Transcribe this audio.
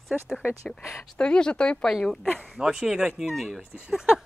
Все, что хочу. Что вижу, то и пою. Да. Но вообще я играть не умею, если честно.